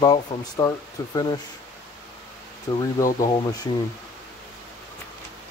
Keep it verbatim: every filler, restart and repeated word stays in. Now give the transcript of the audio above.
About from start to finish to rebuild the whole machine.